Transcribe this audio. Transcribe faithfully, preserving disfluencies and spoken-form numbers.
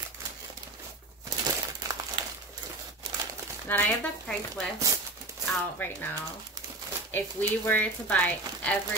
Then I have the price list out right now. If we were to buy every